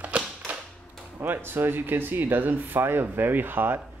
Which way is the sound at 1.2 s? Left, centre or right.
Right.